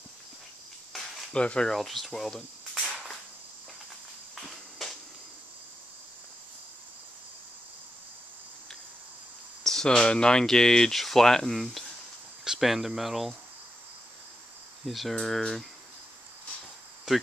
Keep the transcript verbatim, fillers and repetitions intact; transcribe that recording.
But I figure I'll just weld it. It's a nine gauge flattened expanded metal. These are three